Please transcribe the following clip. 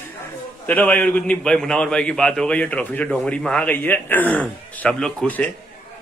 चलो भाई और कुछ नहीं भाई, मुनावर भाई की बात हो गई है, ट्रॉफी तो डोंगरी में आ गई है, सब लोग खुश है।